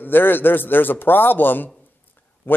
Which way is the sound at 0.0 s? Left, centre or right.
Left.